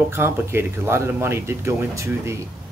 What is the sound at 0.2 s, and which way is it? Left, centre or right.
Speech, right.